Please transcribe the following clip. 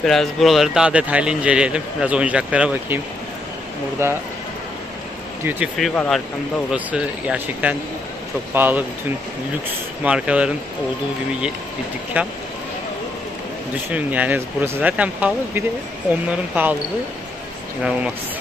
Biraz buraları daha detaylı inceleyelim. Biraz oyuncaklara bakayım. Burada duty free var arkamda. Orası gerçekten çok pahalı. Bütün lüks markaların olduğu gibi bir dükkan. Düşünün yani, burası zaten pahalı. Bir de onların pahalılığı inanılmaz.